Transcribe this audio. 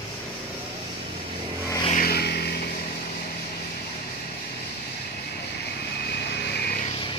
(no speech)